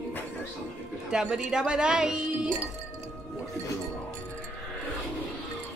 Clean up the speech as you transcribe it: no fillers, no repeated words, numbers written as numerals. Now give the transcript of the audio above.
Dabba-dee dabba-dee. What could go wrong?